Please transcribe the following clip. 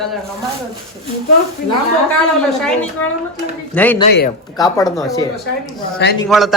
લાંબો કાળો ઓલો શાઇનિંગ વાળો નથી લાગે? નહીં, કાપડનો છે. શાઇનિંગ વાળો.